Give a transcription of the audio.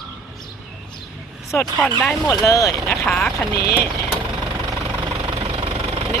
สดผ่อนได้หมดเลยนะคะคันนี้ อันนี้